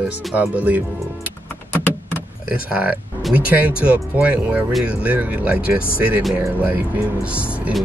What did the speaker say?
It's unbelievable. It's hot. We came to a point where we were literally like just sitting there, like it was